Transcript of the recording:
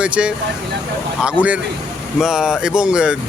হয়েছে আগুনের এবং।